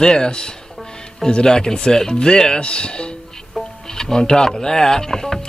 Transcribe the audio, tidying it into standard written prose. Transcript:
This is that I can set this on top of that.